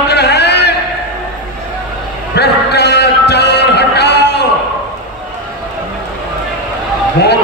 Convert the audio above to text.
है भ्रष्टाचार हटाओ।